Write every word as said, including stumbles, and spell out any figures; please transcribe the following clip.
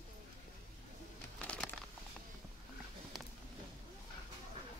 (no speech)